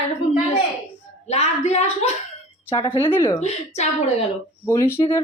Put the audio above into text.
এরকম লাভ দিয়ে আসলো, চাটা ফেলে দিল, চা পড়ে গেল। বলিসনি তো।